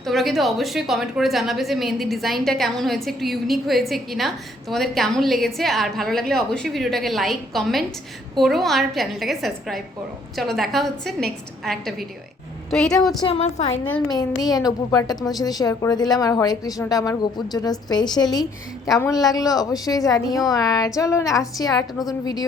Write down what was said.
তোমরা কিন্তু অবশ্যই কমেন্ট করে জানাবে যে মেহেন্দি ডিজাইনটা কেমন হয়েছে, একটু ইউনিক হয়েছে কিনা, তোমাদের কেমন লেগেছে। আর ভালো লাগলে অবশ্যই ভিডিওটাকে লাইক কমেন্ট করো আর চ্যানেলটাকে সাবস্ক্রাইব করো। চলো দেখা হচ্ছে নেক্সট আরেকটা ভিডিওয়ে। তো এটা হচ্ছে আমার ফাইনাল মেহেন্দি অ্যান্ড অপুর পার্টটা তোমাদের সাথে শেয়ার করে দিলাম। আর হরে কৃষ্ণটা আমার গোপুর জন্য স্পেশালি কেমন লাগলো অবশ্যই জানিও। আর চলো আসছি আর একটা নতুন ভিডিও।